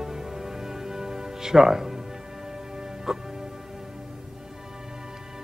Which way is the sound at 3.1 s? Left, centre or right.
Centre.